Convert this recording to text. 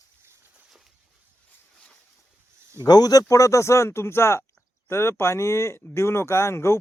गहू जर पडत असन तुमचा तर पाणी देऊ नका आणि गहू.